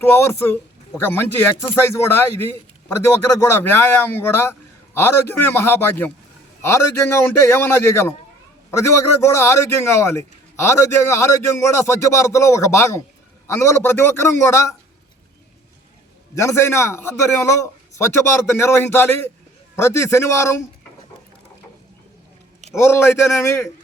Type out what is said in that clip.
2 hours ఒక మంచి exercise కూడా ఇది. ప్రతి ఒక్కరికి కూడా వ్యాయామం కూడా. ఆరోగ్యమే మహాభాగ్యం. ఆరోగ్యంగా ఉంటే ఏమన్నా చేయగలం. ప్రతి ఒక్కరికి కూడా ఆరోగ్యం కావాలి. ఆరోగ్యం కూడా స్వచ్ఛ భారత్లో ఒక భాగం. అందువల్ల ప్రతి ఒక్కరం కూడా జనసేన ఆధ్వర్యంలో స్వచ్ఛ భారత్ నిర్వహించాలి. ప్రతి శనివారం రూరల్ అయితేనేమి.